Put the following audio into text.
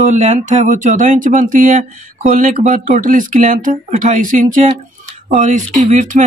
Length है वो 14 inch बनती है। खोलने के बाद टोटल इसकी लेंथ 28 इंच है और इसकी विड्थ मैं।